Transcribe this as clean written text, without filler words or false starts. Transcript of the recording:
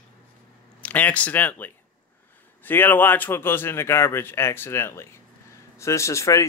Accidentally. So you got to watch what goes in the garbage accidentally. So this is Freddy.